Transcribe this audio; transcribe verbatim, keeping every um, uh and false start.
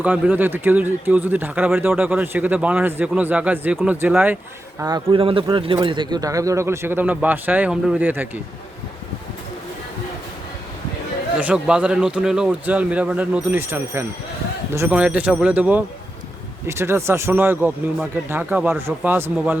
আমার ভিডিও দেখতে কেউ যদি কেউ যদি ঢাকার বাড়িতে অর্ডার করেন, সেক্ষেত্রে বাংলাদেশের যে কোনো জায়গায়, যে কোনো জেলায় কুরিয়ারের মধ্যে পুরো ডেলিভারি দিয়ে থাকি। কেউ ঢাকার ভিতরে অর্ডার করলে সেক্ষেত্রে আমরা বাসায় হোম ডেলিভারি দিয়ে থাকি। দর্শক, বাজারে নতুন এলো অরিজিনাল মিরা ব্র্যান্ডের নতুন স্ট্যান্ড ফ্যান। দর্শক, আমার অ্যাড্রেসটা বলে দেবো। স্ট্যাটাস চারশো নয় গপ নিউ মার্কেট, ঢাকা বারোশো পাঁচ। মোবাইল।